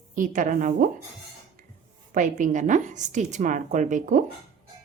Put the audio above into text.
ಈ ಥರ ನಾವು ಪೈಪಿಂಗನ್ನು ಸ್ಟಿಚ್ ಮಾಡ್ಕೊಳ್ಬೇಕು.